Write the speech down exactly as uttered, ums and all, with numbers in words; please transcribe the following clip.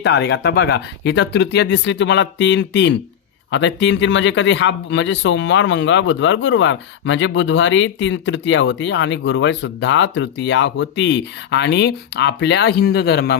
तारीख. आता बघा, इथं तृतीया दिसली तुम्हाला तीन तीन. आता तीन तीन म्हणजे कधी? हा म्हणजे सोमवार, मंगळवार, बुधवार, गुरुवार. म्हणजे बुधवारी तीन तृतीया होती आणि गुरुवारी सुद्धा तृतीया होती. आणि आपल्या हिंदू धर्मा.